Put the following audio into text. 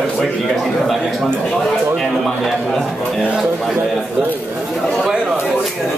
Wait, you guys need to come back next Monday. And the Monday after that. And the Monday after that. Plan on it.